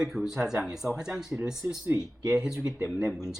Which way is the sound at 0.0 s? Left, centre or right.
Centre.